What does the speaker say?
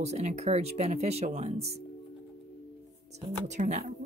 And encourage beneficial ones. So we'll turn that.